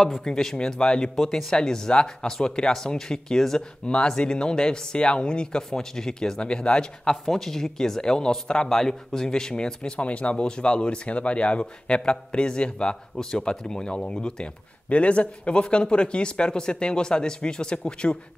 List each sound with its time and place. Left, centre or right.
0.2 s speech: centre
3.8 s speech: left
7.1 s speech: centre; by 18.1 s left